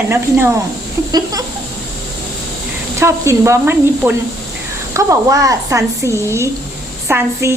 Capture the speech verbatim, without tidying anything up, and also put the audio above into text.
เนาะพี่น้อง ชอบกินบอมันญี่ปุ่น เขาบอกว่าสารสี สารสี